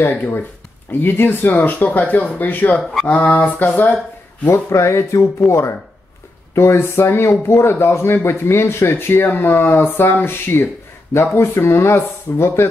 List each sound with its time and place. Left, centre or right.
0.0 s speech: left
4.5 s speech: left
8.9 s speech: left